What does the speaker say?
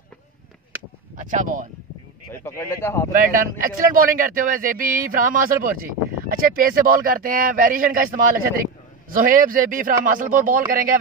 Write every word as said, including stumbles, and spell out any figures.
अच्छा बॉल। भाई पकड़ लेता हाथ। Well done, excellent bowling करते हुए जेबी फ्रॉम हासिलपुर जी। अच्छे पेस से बॉल करते हैं, वेरिएशन का इस्तेमाल अच्छे तरीके। जोहेब जेबी फ्रॉम हासिलपुर बॉल करेंगे।